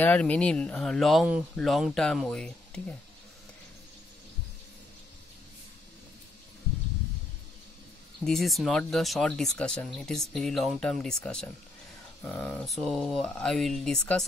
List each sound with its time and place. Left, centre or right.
0.0 s speech: centre
8.2 s speech: centre